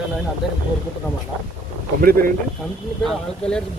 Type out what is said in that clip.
అని అందరినీ కోరుకుంటున్నాం అన్న. కంపెనీ పేరు ఏంటి? కంపెనీ పేరు ఆల్కలేట్స్.